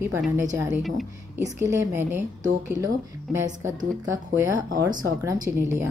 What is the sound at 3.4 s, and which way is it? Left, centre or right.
Speech, centre.